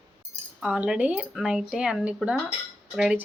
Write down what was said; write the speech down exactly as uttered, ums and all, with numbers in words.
Already నైటే అన్నీ కూడా రెడీ.